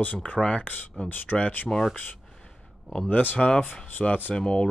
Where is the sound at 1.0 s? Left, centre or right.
Left.